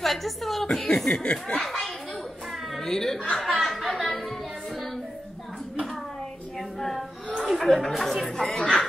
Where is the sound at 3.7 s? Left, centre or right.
Centre.